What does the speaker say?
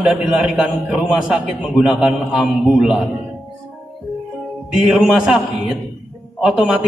Dan dilarikan ke rumah sakit menggunakan ambulan. Di rumah sakit, otomatis.